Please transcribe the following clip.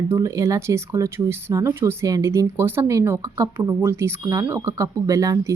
లడ్డూలు ఎలా చేసుకోవాలో చూపిస్తున్నాను, చూసేయండి. దీనికోసం నేను ఒక కప్పు నువ్వులు తీసుకున్నాను, ఒక కప్పు బెల్లాన్ని.